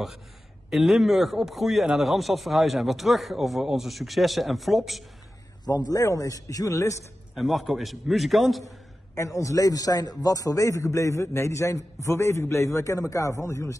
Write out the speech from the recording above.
In Limburg opgroeien en naar de Randstad verhuizen en weer terug. Over onze successen en flops. Want Leon is journalist. En Marco is muzikant. En onze levens zijn wat verweven gebleven. Nee, die zijn verweven gebleven. Wij kennen elkaar van de journalistiek.